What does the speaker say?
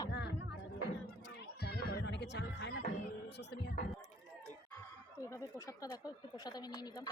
চাল করেন, অনেকে চাল খায় না তো সুস্থ নিয়ে। তো এইভাবে প্রসাদটা দেখো, একটু প্রসাদ আমি নিয়ে নিলাম।